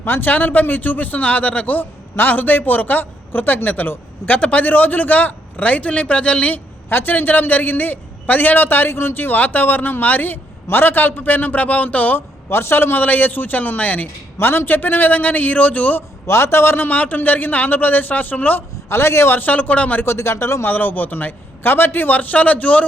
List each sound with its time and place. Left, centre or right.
0.0 s a man's voice: left
1.8 s a man's voice: left
6.9 s a man's voice: left
12.5 s a man's voice: left
13.0 s a man's voice: left
14.3 s a man's voice: left
16.2 s a man's voice: left
16.9 s a man's voice: left
18.9 s a man's voice: left
19.4 s a man's voice: left
20.1 s a man's voice: left
20.7 s a man's voice: left